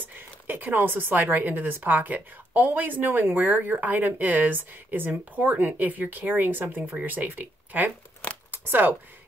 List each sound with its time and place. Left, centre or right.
0.0 s speech: right
8.5 s scissors: right